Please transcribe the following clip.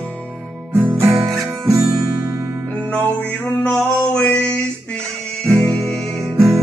No, we don't always be.